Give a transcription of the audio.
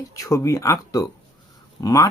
ছবি আঁকত।